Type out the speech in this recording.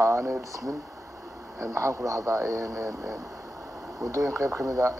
Aanay dhismin, maxaan ku dhahdaa, waddooyin qayb ka mid a.